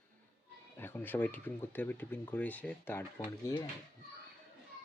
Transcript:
এখন সবাই টিফিন করতে হবে, টিফিন করে এসে তারপর গিয়ে।